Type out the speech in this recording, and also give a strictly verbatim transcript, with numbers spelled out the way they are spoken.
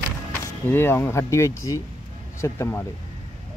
இது அவங்க கட்டி வச்சு செத்த மாடு.